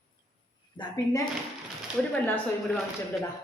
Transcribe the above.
ഇതാ പിന്നെ ഒരു പല്ലാസോയും കൂടി വാങ്ങിച്ചിട്ടുണ്ട്. ഇതാ.